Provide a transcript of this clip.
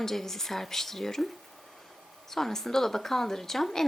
Cevizi serpiştiriyorum. Sonrasında dolaba kaldıracağım. En